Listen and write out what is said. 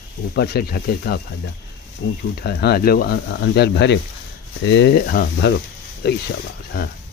ऊपर से ढके का फायदा, पूँछ उठाए, हाँ लो अंदर भरे, ए हाँ भरो, ऐसा बात, हाँ।